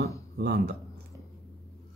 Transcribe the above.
lambda.